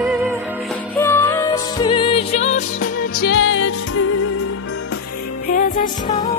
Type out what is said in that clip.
也许就是结局。别再想。